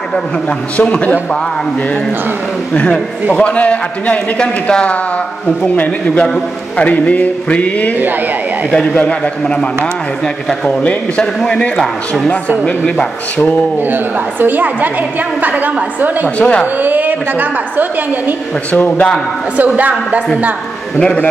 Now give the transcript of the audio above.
Kita langsung aja bang gitu. Pokoknya artinya ini kan kita mumpung nenek juga hari ini free. Iya. Kita juga nggak ada kemana-mana, akhirnya kita calling bisa ketemu ini langsung lah sambil beli bakso. Beli bakso. Iya, jan tiang buka dagang bakso nih. Bakso ya? Pedagang bakso tiang jadi. Bakso udang. Bakso udang pedas nendang. Benar.